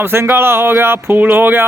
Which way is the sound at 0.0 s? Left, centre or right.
Right.